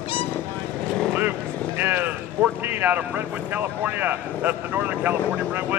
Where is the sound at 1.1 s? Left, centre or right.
Right.